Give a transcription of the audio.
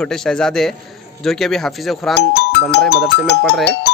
छोटे शहजादे जो कि अभी हाफिज़ कुरान बन रहे, मदरसे में पढ़ रहे।